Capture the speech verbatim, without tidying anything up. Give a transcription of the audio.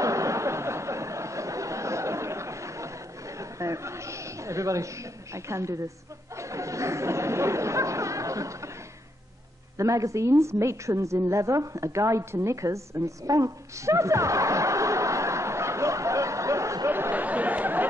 No. Everybody, shh. I can do this. The magazines, Matrons in Leather, A Guide to Knickers, and Spank... Shut up!